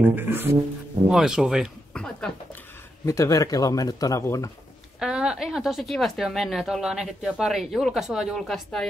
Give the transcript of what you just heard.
Moi Suvi. Moikka. Miten Verkellä on mennyt tänä vuonna? Ihan tosi kivasti on mennyt, että ollaan ehditty jo pari julkaisua julkaista.